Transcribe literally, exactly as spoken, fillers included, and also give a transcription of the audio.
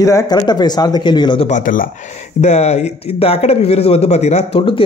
இதை current affairs சார்ந்த கேள்விகளை வந்து பார்த்துடலாம். இந்த இந்த அகாடமி விருது வந்து பார்த்தீங்கன்னா தொண்ணூற்றி.